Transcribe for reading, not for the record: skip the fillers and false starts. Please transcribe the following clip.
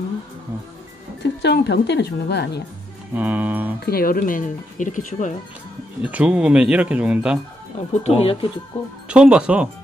특정 병 때문에 죽는 건 아니야. 그냥 여름에는 이렇게 죽어요. 죽으면 이렇게 죽는다? 보통 이렇게 죽고. 처음 봤어.